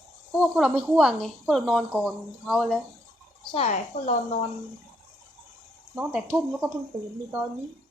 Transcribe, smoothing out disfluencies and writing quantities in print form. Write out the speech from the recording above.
เพราะว่าพวกเราไม่ห่วงไงพวกเรานอนก่อนเขาแล้ว ใช่พวกเรานอน นอนแต่ทุ่มแล้วก็เพิ่งตื่นในตอนนี้